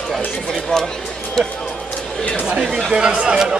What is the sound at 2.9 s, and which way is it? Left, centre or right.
Speech, right.